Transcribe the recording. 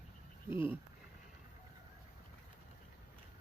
นี่